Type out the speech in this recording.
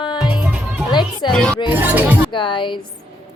Let's celebrate guys.